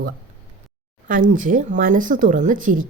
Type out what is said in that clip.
5. മനസ്സ് തുറന്ന് ചിരിക്കുക.